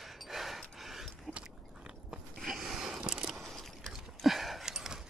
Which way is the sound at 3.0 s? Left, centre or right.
Right.